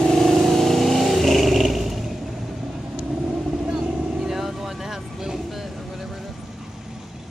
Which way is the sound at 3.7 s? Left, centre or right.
Centre.